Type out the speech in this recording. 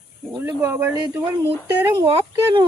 বলে বাবালে, তোমার মুখটা এরকম অফ কেন?